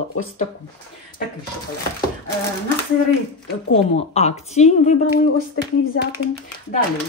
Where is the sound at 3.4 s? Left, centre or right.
Centre.